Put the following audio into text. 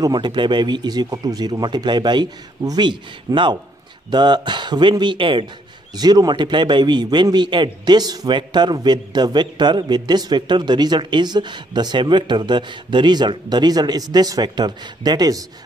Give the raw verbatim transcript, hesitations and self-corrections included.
Multiply by v is equal to zero multiply by v. Now the when we add zero multiply by v, when we add this vector with the vector with this vector, the result is the same vector. The the result the result is this vector, that is.